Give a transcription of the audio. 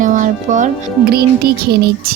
নেওয়ার পর green tea খেয়ে নিচ্ছি।